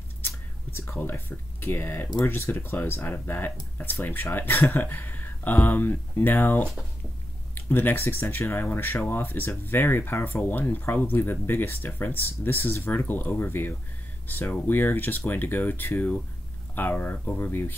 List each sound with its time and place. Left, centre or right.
0.7 s speech: left